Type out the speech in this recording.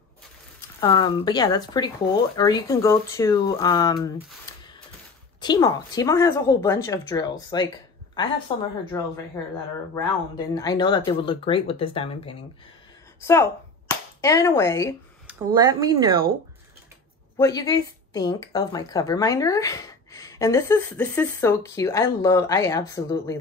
But yeah, that's pretty cool. Or you can go to Tmall. Tmall has a whole bunch of drills. Like, I have some of her drills right here that are round, and I know that they would look great with this diamond painting. So anyway, let me know what you guys think of my Coverminder. And this is so cute. I absolutely